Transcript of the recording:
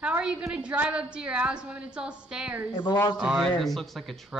How are you going to drive up to your house when it's all stairs? It belongs to Jerry. This looks like a trap.